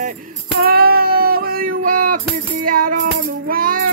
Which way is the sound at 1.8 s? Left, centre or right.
Right.